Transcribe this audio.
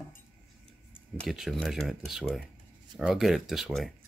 And get your measurement this way. Or I'll get it this way.